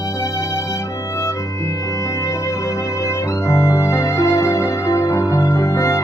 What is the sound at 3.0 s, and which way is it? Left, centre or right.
Music, left.